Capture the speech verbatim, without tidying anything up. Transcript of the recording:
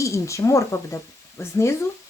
І інші. Морква буде знизу.